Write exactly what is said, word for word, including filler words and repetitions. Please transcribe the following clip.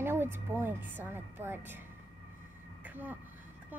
I know it's boring, Sonic, but come on, come on.